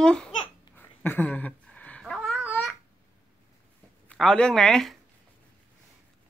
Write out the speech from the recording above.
เอาเรื่องไหน